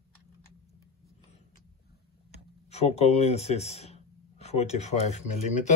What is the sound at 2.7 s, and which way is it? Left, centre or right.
Speech, left.